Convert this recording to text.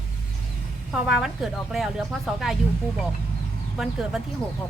เพราะว่าวันเกิดออกแล้วเหลือพศกับอายุปู่บอก วันเกิดวันที่ 6 ออก